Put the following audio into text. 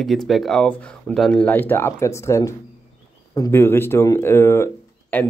Geht's bergauf und dann ein leichter Abwärtstrend Richtung Ende.